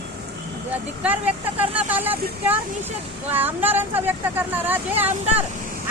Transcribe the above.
धिक्कार व्यक्त करण्यात आला. धिक्कार निषेध आमदारांचा व्यक्त करणारा जे आमदार.